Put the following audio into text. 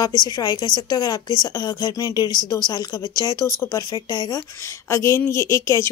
आप इसे ट्राई कर सकते हो। अगर आपके घर में 1.5 से 2 साल का बच्चा है तो उसको परफेक्ट आएगा। अगेन ये एक कैची।